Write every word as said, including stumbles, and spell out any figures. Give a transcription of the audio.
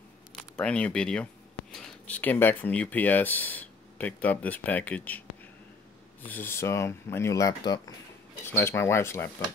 Brand new video. Just came back from U P S, picked up this package. This is um, my new laptop slash my wife's laptop.